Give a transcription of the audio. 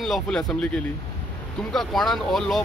लॉफूल assembly केली? तुमकां कोणान हो लॉ?